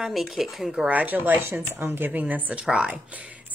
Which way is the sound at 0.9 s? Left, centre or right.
Right.